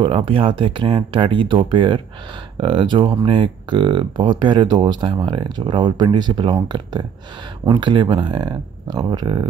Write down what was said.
और अभी आप देख रहे हैं टैडी दो पेयर, जो हमने एक बहुत प्यारे दोस्त हैं हमारे जो रावलपिंडी से बिलोंग करते हैं, उनके लिए बनाए हैं। और।